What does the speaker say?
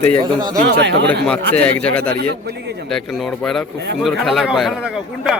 এই একদম তিন চারটা করে মারছে এক জায়গায় দাঁড়িয়ে। এটা একটা নর পায়রা, খুব সুন্দর খেলার পায়রা। কোনটা?